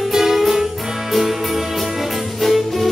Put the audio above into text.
(no speech)